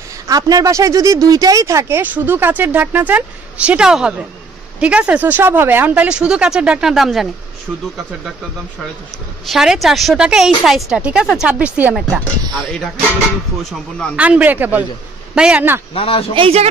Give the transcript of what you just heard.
আপনার বাসায় যদি দুইটাই থাকে, শুধু কাচের ঢাকনা চান সেটাও হবে, ঠিক আছে? সো সব হবে। এখন তাহলে শুধু কাচের ঢাকনার দাম জানি। শুধু কাঁচের ঢাকনার দাম 450 টাকা। 450 টাকা এই সাইজটা, ঠিক আছে? 26 সিএম এরটা। আর এই ঢাকনাগুলো কিন্তু সম্পূর্ণ আনব্রেকেবল। ভাইয়া না, না, না, এই জায়গাটা।